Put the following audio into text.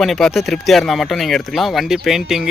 பண்ணி பார்த்து திருப்தியாக இருந்தால் மட்டும் நீங்கள் எடுத்துக்கலாம். வண்டி பெயிண்டிங்கு.